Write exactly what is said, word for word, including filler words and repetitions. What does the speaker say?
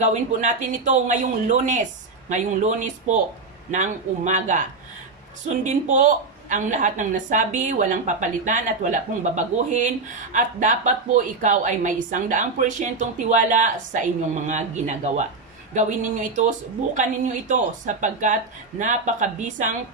Gawin po natin ito ngayong Lunes. Ngayong Lunes po ng umaga. Sundin po ang lahat ng nasabi, walang papalitan at wala pong babaguhin, at dapat po ikaw ay may isang daang porsyentong tiwala sa inyong mga ginagawa. Gawin ninyo ito, subukan ninyo ito sapagkat napakabisang.